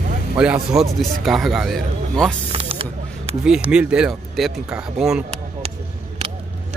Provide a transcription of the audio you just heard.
Olha as rodas desse carro, galera. Nossa, o vermelho dele, ó, teto em carbono.